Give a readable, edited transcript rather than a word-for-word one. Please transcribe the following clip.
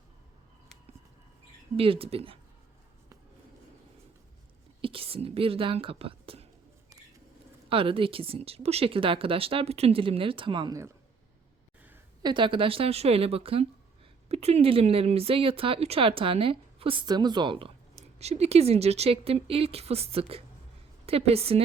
Bir dibine. İkisini birden kapattım. Arada iki zincir. Bu şekilde arkadaşlar bütün dilimleri tamamlayalım. Evet arkadaşlar, şöyle bakın. Bütün dilimlerimize yatağa üçer tane fıstığımız oldu. Şimdi iki zincir çektim. İlk fıstık tepesini.